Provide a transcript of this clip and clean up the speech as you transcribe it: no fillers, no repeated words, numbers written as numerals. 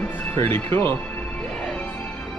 Pretty cool.